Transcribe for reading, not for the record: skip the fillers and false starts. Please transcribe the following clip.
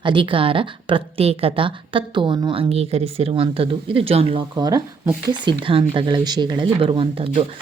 ಅಧಿಕಾರ ಪ್ರತ್ಯೇಕತಾ ತತ್ವವನ್ನು ಅಂಗೀಕರಿಸಿರುವಂಥದ್ದು. ಇದು ಜಾನ್ ಲಾಕ್ ಅವರ ಮುಖ್ಯ ಸಿದ್ಧಾಂತಗಳ ವಿಷಯಗಳಲ್ಲಿ ಬರುವಂಥದ್ದು.